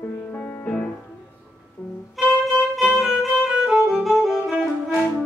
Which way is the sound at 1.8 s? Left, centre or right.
Left.